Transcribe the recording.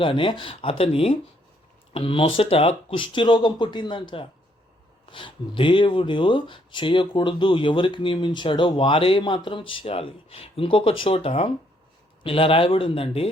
కానీ అతని నొసట కుష్ఠరోగం పుట్టిందంట. దేవుడు చేయకూడదు, ఎవరికి నియమించాడో వారే మాత్రం చేయాలి. ఇంకొక చోట ఇలా రాయబడి ఉందండి.